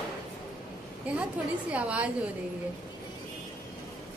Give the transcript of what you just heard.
यहाँ थोड़ी सी आवाज़ हो रही है।